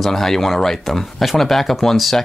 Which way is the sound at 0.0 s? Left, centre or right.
Centre.